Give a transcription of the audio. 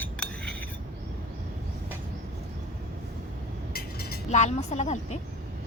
लाल मसाला घालते.